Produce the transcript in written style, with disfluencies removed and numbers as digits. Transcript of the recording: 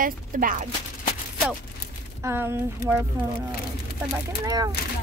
The bag. So, we're gonna put that back in there.